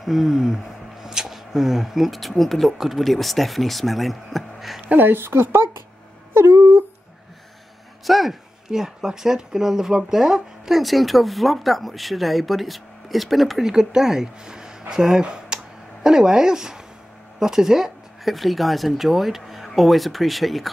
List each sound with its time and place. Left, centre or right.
0.0 s speech: centre
4.8 s speech: right
6.3 s a sound: right
8.0 s speech: centre
13.7 s speech: centre
17.4 s a sound: centre
18.3 s speech: centre